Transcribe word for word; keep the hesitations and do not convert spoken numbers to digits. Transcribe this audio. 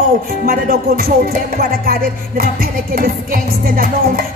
Mother don't control them, what I got it. Never panic in this game, stand alone.